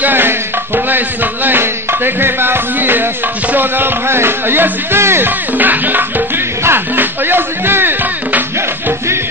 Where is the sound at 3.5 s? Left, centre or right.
Right.